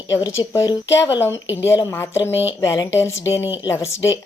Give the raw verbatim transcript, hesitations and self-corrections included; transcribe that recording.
ఎవరు చెప్పారు? కేవలం ఇండియాలో మాత్రమే వ్యాలంటైన్స్ డేని లవర్స్ డే.